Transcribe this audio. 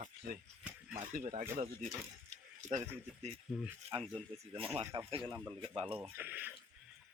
মাগরিবের আগে যদি এটা গেছি। আমি জন কইছি যে মামা, কালকে গেলাম আমরা ভালো।